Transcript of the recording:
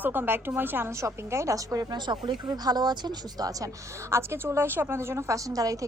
Welcome back to my channel Shopping Guide. আশা করি আপনারা সকলেই খুবই ভালো আছেন, সুস্থ আছেন। আজকে চলে আসি আপনাদের জন্য ফ্যাশন গ্যালারি থেকে।